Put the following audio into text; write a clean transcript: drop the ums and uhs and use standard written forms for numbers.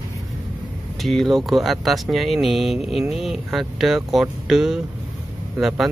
Di logo atasnya ini ada kode 8.